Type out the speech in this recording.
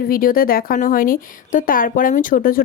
ভিডিওতে দেখানো হয়নি। তো তারপর আমি ছোটো ছোটো।